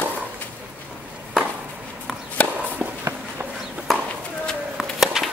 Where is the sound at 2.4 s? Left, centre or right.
Left.